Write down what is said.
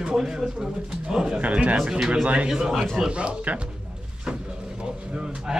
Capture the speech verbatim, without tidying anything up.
Cut a tap if you would like. Coin flip, bro. Okay.